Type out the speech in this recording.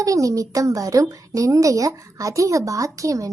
நிமித்தம் வரும் நிந்தைய அதிக பாக்கியம்.